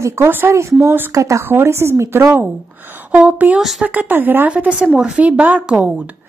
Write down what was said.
Μοναδικός αριθμός καταχώρησης μητρώου, ο οποίος θα καταγράφεται σε μορφή barcode.